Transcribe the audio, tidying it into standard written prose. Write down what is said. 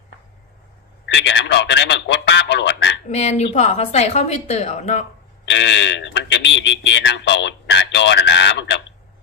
คือจะให้มันออกตัวใดมันกดป๊าบเอาโลดนะ แม่นอยู่พ่อ เขาใส่คอมพิวเตอร์เอาเนาะ เออ มันจะมีดีเจนั่งเฝ้าหน้าจอนั่นนะ มันก็